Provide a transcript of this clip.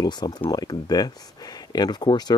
Something like this. And of course, there